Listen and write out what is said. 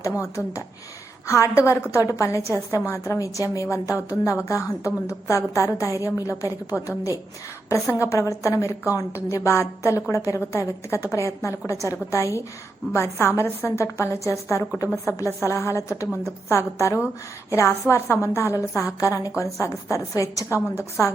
అవుతుంది. Hard work తోటి పనులు చేస్తే మాత్రం విజయం మీ వంత అవుతుంది. అవగాహనతో ముందుకు సాగుతారు. ధైర్యం మీలో పెరిగిపోతుంది. ప్రసంగ ప్రవర్తన మెరుగ్గా ఉంటుంది. బాధ్యతలు కూడా పెరుగుతాయి. వ్యక్తిగత ప్రయత్నాలు కూడా జరుగుతాయి. సామరస్యంతో పనులు చేస్తారు. కుటుంబ సభ్యుల సలహాలతోటి ముందుకు సాగుతారు. ఈ రాశివారి సంబంధాలలో సహకారాన్ని కొనసాగిస్తారు. స్వేచ్ఛగా ముందుకు సాగుతారు.